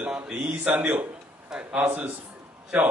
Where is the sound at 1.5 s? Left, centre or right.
Right.